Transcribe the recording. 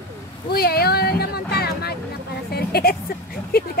Uy, yo voy a montar la máquina para hacer eso.